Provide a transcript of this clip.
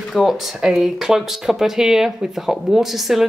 We've got a cloaks cupboard here with the hot water cylinder.